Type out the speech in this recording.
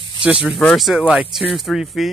Just reverse it like 2-3 feet.